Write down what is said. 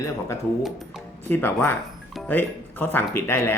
เรื่องของกระทู้ที่แบบว่าเฮ้ยเขาสั่งปิดได้แล้ว